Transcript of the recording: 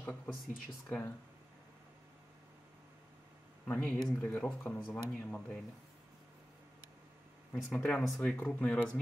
Классическая. На ней есть гравировка названия модели. Несмотря на свои крупные размеры,